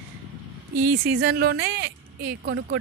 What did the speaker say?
ఈ సీజన్లోనే ఈ కొనుక్కో.